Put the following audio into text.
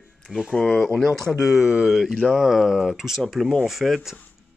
Donc on est en train de... Il a tout simplement en fait.